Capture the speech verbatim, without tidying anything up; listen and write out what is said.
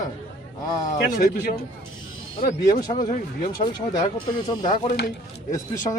আহ, সেই বিষয়ে আরে ডিএম সঙ্গে ডিএম সাহেবের সঙ্গে দেখা করতে গেছিলাম, দেখা করেনি। এসপির সঙ্গে।